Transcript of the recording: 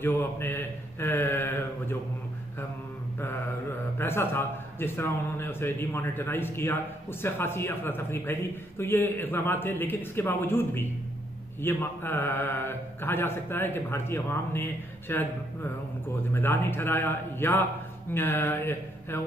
जो अपने जो पैसा था, जिस तरह उन्होंने उसे डीमोनेटाइज किया, उससे खासी अफरा तफरी फैली। तो ये इकदाम थे, लेकिन इसके बावजूद भी ये कहा जा सकता है कि भारतीय अवाम ने शायद उनको ज़िम्मेदार नहीं ठहराया या।